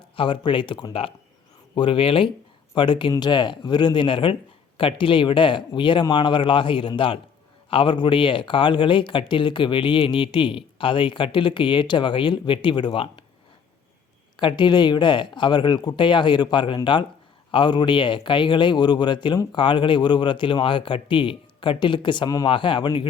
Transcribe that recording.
அவர் பிழைத்து கொண்டார். ஒருவேளை படுக்கின்ற விருந்தினர்கள் கட்டிலை விட உயரமானவர்களாக இருந்தால் அவர்களுடைய கால்களை கட்டிலுக்கு வெளியே நீட்டி அதை கட்டிலுக்கு ஏற்ற வகையில் வெட்டி விடுவான். கட்டிலை விட அவர்கள் குட்டையாக இருப்பார்கள் என்றால் அவர்களுடைய கைகளை ஒரு புறத்திலும் கால்களை ஒரு புறத்திலுமாக கட்டி கட்டிலுக்கு சமமாக அவன்.